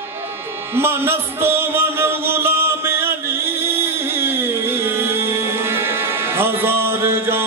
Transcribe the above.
मनस्तो मन गुलाम अली हजार।